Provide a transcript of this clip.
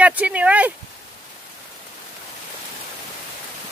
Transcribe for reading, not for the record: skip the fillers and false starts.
Lihat sini, woi.